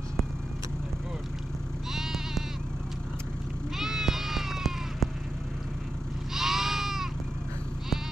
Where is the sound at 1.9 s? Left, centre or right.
Centre.